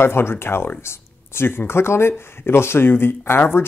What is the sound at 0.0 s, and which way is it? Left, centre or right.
Speech, left.